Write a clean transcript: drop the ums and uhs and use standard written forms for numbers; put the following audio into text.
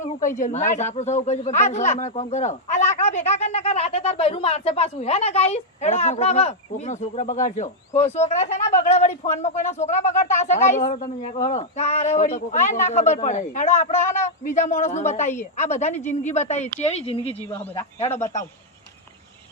હું કઈ જેલું. મારે સાપડું સૌ કહ્યું પણ તમે હા, તું મને કોમ કરો. આ લાકડા ભેગા કર, નકર રાતે તાર બૈરું મારશે પાછું, હે ને ગાઈસ? હેડો આપડા હવે. કોકનો છોકરા બગાડશો. છોકરા છે ને બગડે વળી, ફોનમાં કોઈના છોકરા બગડતા હશે ગાઈસ? હળો, તમે ન્યા હળો. તારે વળી આ ના કોકનું કોમ ખબર પડે. હેડો આપણે હે ને બીજા માણસનું બતાવીએ, આ બધાની જિંદગી બતાવીએ, કેવી જિંદગી જીવે હે બધા. હેડો બતાવું.